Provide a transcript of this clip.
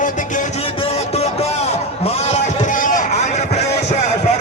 KG ತೂಕ, ಮಹಾರಾಷ್ಟ್ರ, ಆಂಧ್ರ ಪ್ರದೇಶ.